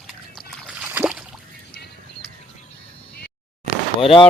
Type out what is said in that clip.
ഒരാൾ.